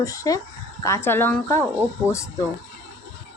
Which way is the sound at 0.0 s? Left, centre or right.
Centre.